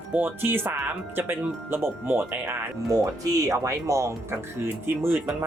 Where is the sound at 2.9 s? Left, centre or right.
Right.